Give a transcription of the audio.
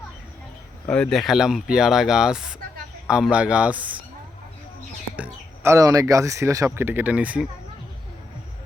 আরে দেখালাম পেয়ারা গাছ, আমড়া গাছ, আরও অনেক গাছই ছিল, সব কেটে কেটে নিছি।